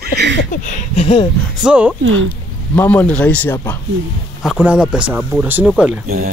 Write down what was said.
So mambo ni rahisi hapa. Hakunanga pesa ya bure, si ni kweli?